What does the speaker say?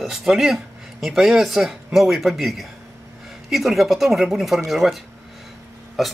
стволе не появятся новые побеги. И только потом уже будем формировать